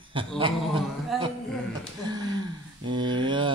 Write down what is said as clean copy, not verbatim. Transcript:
Iya.